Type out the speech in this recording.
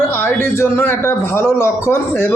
আইডির জন্য একটা ভালো লক্ষণ। এবং